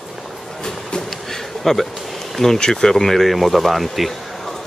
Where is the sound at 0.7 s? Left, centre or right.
Centre.